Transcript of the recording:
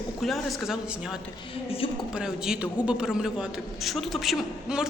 Окуляри сказали зняти, юбку переодіти, губи перемалювати. Що тут взагалі можна?